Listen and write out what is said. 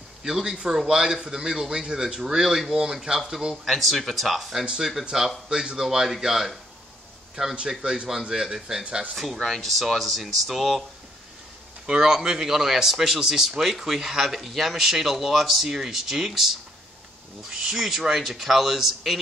If you're looking for a wader for the middle of winter that's really warm and comfortable and super tough. And super tough, these are the way to go. Come and check these ones out, they're fantastic. Full range of sizes in store. Alright, moving on to our specials this week, we have Yamashita Live Series jigs. Huge range of colours.